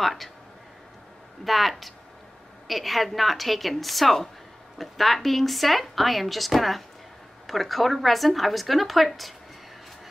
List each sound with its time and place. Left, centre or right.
0.0 s speech: centre
1.4 s speech: centre